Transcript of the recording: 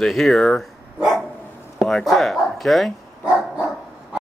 To here, like that, okay?